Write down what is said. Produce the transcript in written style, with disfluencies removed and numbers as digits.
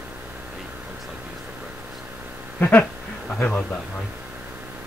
I eat punks like these for breakfast. I love that line.